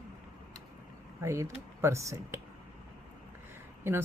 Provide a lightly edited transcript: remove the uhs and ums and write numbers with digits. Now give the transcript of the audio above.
5%. ಇನ್ನು.